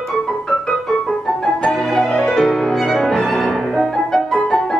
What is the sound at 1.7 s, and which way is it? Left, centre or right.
Music, centre.